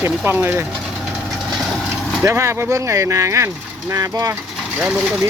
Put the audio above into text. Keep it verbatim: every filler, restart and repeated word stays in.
ต็มกล้องเลยเลย เดี๋ยวพาไปเบิ้งไอ้นางานนาบ่อเดี๋ยวลงตรงนี้